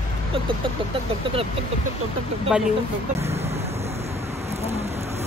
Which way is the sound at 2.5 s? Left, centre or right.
Centre.